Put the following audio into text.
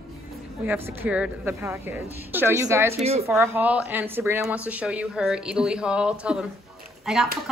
We have secured the package. Show you guys her Sephora haul, and Sabrina wants to show you her Eataly haul. Tell them. I got